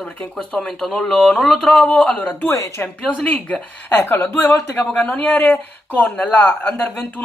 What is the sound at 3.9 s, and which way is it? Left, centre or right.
Speech, left.